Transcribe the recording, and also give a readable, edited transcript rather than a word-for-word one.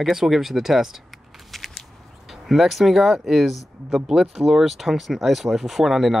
I guess we'll give it to the test. Next thing we got is the Blitz Lures Tungsten Icefly for $4.99.